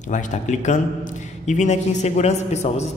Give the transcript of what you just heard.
Vai estar clicando e vindo aqui em segurança, pessoal, vocês